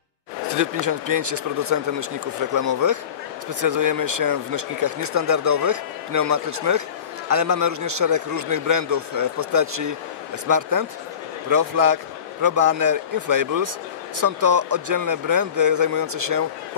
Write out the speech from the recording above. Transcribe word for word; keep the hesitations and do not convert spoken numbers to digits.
Studio pięćdziesiąt pięć jest producentem nośników reklamowych. Specjalizujemy się w nośnikach niestandardowych, pneumatycznych, ale mamy również szereg różnych brandów w postaci SmartTent, ProFlag, ProBanner, Inflatables. Są to oddzielne brandy zajmujące się